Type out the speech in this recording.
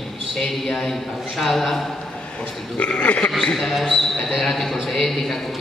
Seria y pausada, constitucionalistas, catedráticos de ética como